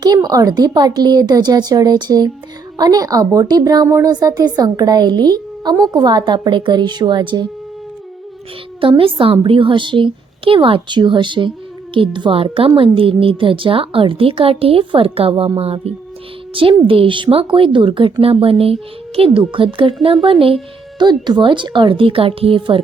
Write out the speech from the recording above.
કેમ અડધી પાટલીએ ધજા ચડે છે અને અબોટી બ્રાહ્મણો સાથે સંકળાયેલી અમુક વાત આપણે કરીશું આજે. તમે સાંભળ્યું હશે કે વાંચ્યું હશે કે દ્વારકા મંદિરની ધજા અડધી કાઠીએ ફરકાવવામાં આવી. જેમ દેશમાં કોઈ દુર્ઘટના બને કે દુઃખદ ઘટના બને તો ધ્વજ અડધી કાઠીએ.